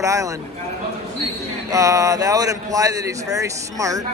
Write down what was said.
Island. That would imply that he's very smart.